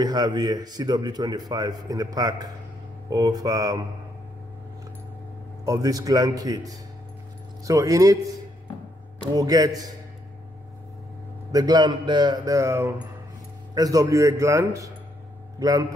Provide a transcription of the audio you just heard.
We have here CW25 in the pack of this gland kit. So in it, we'll get the gland, the SWA gland.